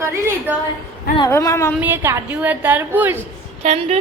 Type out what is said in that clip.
કરી લીધો હે અને હવે મારા મમ્મીએ કાઢ્યું હે તરબૂચ ઠંડુ.